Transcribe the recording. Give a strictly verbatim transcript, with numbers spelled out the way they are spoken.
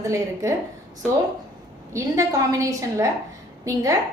இதில் இருக்குது. ஸோ இந்த காம்பினேஷனில் நீங்கள்.